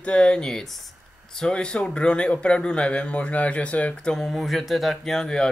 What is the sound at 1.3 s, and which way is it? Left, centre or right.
Speech, centre.